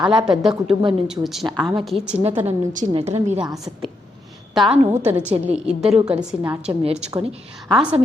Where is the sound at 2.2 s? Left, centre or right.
Right.